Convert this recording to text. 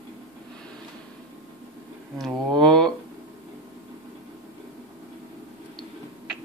Whoa.